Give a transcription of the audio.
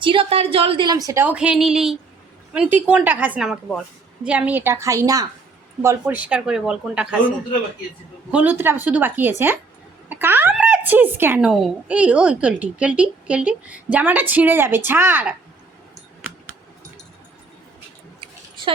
চিরতার জল দিলাম সেটাও খেয়ে নিলি। মানে তুই কোনটা খাস না আমাকে বল, যে আমি এটা খাই না, বল পরিষ্কার করে বল কোনটা খাস না। হলুদটা শুধু বাকি আছে। হ্যাঁ, কামড়াচ্ছিস কেন? এই ওই কেলটি কেলটি কেলটি, জামাটা ছিঁড়ে যাবে, ছাড়।